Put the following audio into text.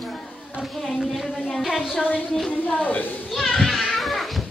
Okay, I need everybody on head, shoulders, knees, and toes. Yeah!